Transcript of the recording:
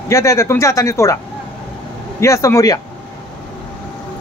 घ्या द्या, तुमच्या हाताने तोडा. या समोर या.